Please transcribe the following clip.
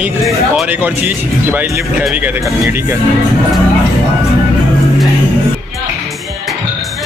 और एक और चीज़ कि भाई लिफ्ट हैवी कैसे करनी है, ठीक है।